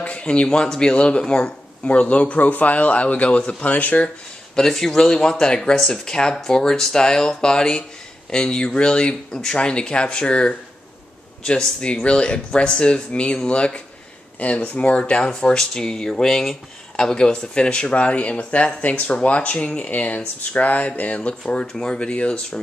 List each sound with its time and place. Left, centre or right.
0.0 s speech: left
4.6 s speech: centre
15.2 s speech: centre